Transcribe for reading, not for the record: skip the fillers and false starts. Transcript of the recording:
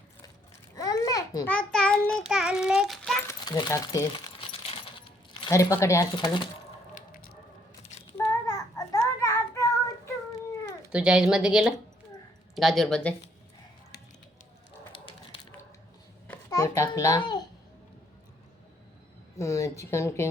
हे टाकते. अरे पकड यार, तू खालून. तुझ्या आईजमध्ये गेलं, गादीवर बस जाय. हे टाकला चिकन किंग.